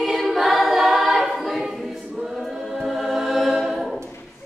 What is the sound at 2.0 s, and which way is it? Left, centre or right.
Choir, centre.